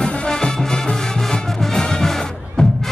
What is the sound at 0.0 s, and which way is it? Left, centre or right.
Music, centre.